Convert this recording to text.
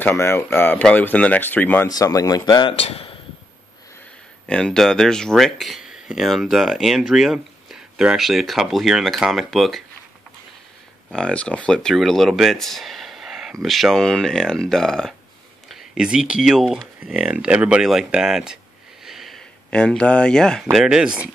Come out probably within the next 3 months, something like that. And there's Rick and Andrea. They're actually a couple here in the comic book. I just gonna flip through it a little bit. Michonne and Ezekiel and everybody like that. And yeah, there it is.